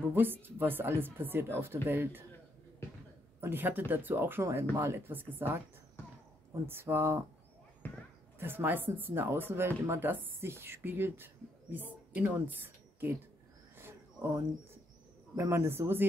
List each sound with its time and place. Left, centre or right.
0.1 s speech: right
3.3 s speech: right
4.5 s speech: right
6.5 s a man's voice: right
7.8 s a sound: left
8.4 s a woman's voice: right
13.7 s a sound: right
15.3 s a man's voice: right